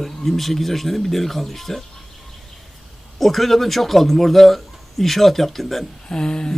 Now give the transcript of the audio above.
28 yaşındaydım, bir delikanlı işte. O köyde ben çok kaldım. Orada inşaat yaptım ben. He.